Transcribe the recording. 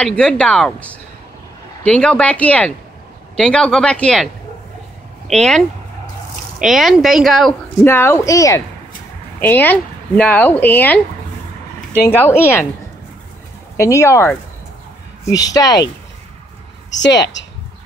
Good dogs. Dingo, back in. Dingo, go back in. In. In, Dingo. No, in. In. No, in. Dingo, in. In the yard. You stay. Sit.